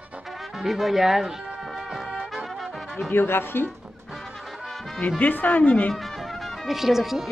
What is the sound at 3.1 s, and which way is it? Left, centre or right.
Speech, left.